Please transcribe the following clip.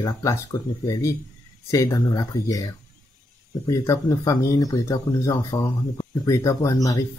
Laplas kot nou fer li, se dan nou lapriyer. Nou priye twa pou nou fami, nou priye twa pou nou zanfan, nou priye twa pou bann mari,